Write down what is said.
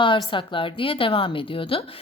Bağırsaklar diye devam ediyordu.